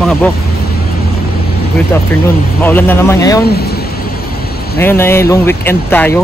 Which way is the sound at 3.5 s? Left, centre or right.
Left.